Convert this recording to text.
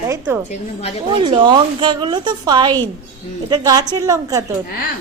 তাই তো? সেগুলো ভাজা ও করেছি। লঙ্কাগুলো তো ফাইন, এটা গাছের লঙ্কা তো। হ্যাঁ।